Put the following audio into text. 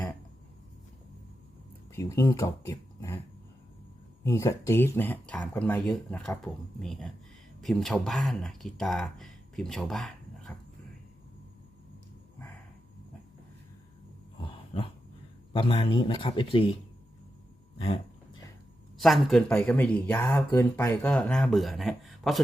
ผิวหิ้งเก่าเก็บนะฮะ นี่ก็จี๊ดนะฮะถามกันมาเยอะนะครับผมนี่ฮะพิมพ์ชาวบ้านนะกีตาร์พิมพ์ชาวบ้านนะครับ เนาะ ประมาณนี้นะครับ FC นะฮะ สั้นเกินไปก็ไม่ดียาวเกินไปก็น่าเบื่อนะฮะเพราะ